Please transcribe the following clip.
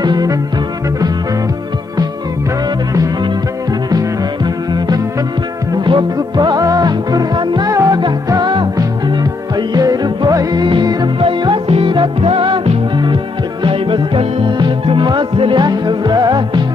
ኮኾብ ጽባሕ ብርሃን ናይ ወጋሕታ፣ ኣየይ ልበይ ልበይ ወሲዳታ፣ ናይ መስቀል ትመስል እያ ሕብራ።